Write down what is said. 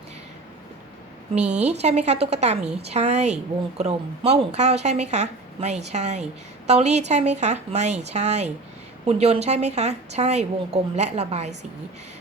หมีใช่ไหมคะ ตุ๊กตาหมีใช่ วงกลมหม้อหุงข้าวใช่ไหมคะ ไม่ใช่ เตารีดใช่ไหมคะ ไม่ใช่ หุ่นยนต์ใช่ไหมคะ ใช่ วงกลมและระบายสี